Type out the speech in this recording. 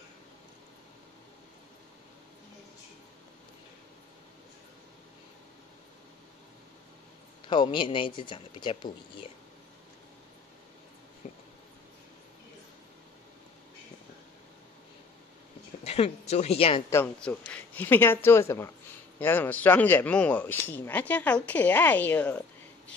后面那一只长得比较不一样。做一样的动作，你们要做什么？你要什么双人木偶戏嘛？这样好可爱哟。